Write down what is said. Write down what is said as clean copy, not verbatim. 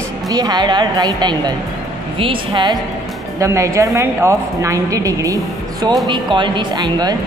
We had our right angle, which has the measurement of 90 degree, so we call this angle.